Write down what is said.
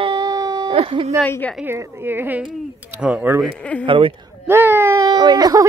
No, you got here. Huh, where do we? How do we? Oh, wait, no.